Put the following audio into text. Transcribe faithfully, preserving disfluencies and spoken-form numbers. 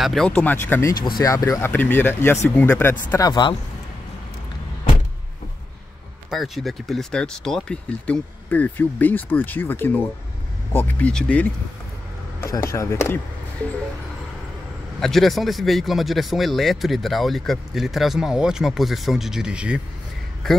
Abre automaticamente, você abre a primeira e a segunda é para destravá-lo. Partida aqui pelo start stop, ele tem um perfil bem esportivo aqui no cockpit dele. Deixa a chave aqui. A direção desse veículo é uma direção eletro-hidráulica, ele traz uma ótima posição de dirigir.